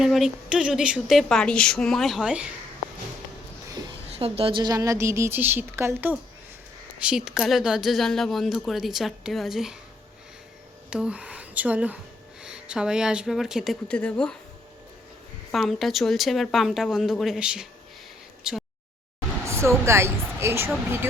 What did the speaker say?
এবার একটু যদি শুতে পারি, সময় হয়। সব দরজা জানলা দিয়ে দিয়েছি, শীতকাল তো, শীতকালে দরজা জানলা বন্ধ করে দিই, 4টে বাজে। তো চলো, সবাই আসবে, আবার খেতে খুঁতে দেবো। পাম্পটা চলছে, এবার পাম্পটা বন্ধ করে আসি। সো গাইস, এইসব ভিডিও।